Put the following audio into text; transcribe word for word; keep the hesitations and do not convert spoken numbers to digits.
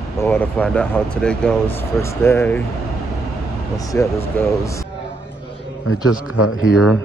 I want to find out how today goes. First day. Let's see how this goes. I just got here.